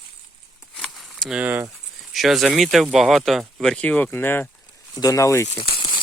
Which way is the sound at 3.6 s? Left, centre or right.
Centre.